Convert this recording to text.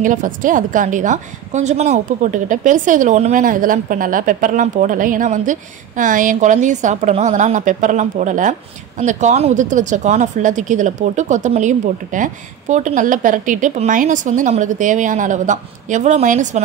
First அதுக்காண்டி தான் கொஞ்சமாக நான் உப்பு போட்டுக்கிட்டேன். பெருசாக இதில் ஒன்றுமே நான் இதெல்லாம் பண்ணலை, பெப்பர்லாம் போடலை. ஏன்னா வந்து என் குழந்தையும் சாப்பிடணும், அதனால் நான் பெப்பர்லாம் போடலை. அந்த கார்ன் உதுத்து வச்ச கார்னை ஃபுல்லாக தூக்கி இதில் போட்டு கொத்தமல்லியும் போட்டுட்டேன். போட்டு நல்லா பெரட்டிட்டு இப்போ மைனஸ் வந்து நம்மளுக்கு தேவையான அளவு தான். எவ்வளோ மைனஸ் வேணால்.